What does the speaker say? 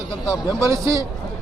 ಬೆಂಬಲಿಸಿ.